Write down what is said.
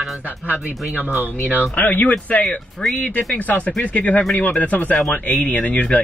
I'd probably bring them home, you know? I know, you would say free dipping sauce, like we just give you however many you want, but then someone said I want 80, and then you'd just be like,